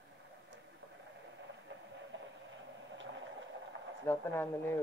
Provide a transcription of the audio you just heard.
There's nothing on the news.